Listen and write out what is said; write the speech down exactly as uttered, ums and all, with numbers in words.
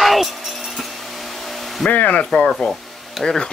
Man, that's powerful. I gotta go.